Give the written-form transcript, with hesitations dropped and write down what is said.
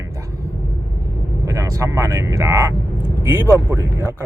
그냥 3만원입니다. 2번 뿌리 약간.